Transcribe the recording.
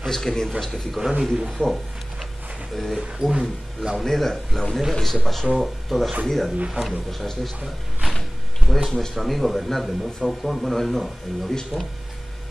Es que mientras que Ficoroni dibujó la Uneda y se pasó toda su vida dibujando cosas de esta, pues nuestro amigo Bernat de Montfaucon, bueno, él no, el obispo,